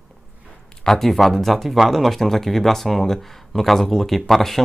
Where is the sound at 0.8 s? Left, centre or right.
Centre.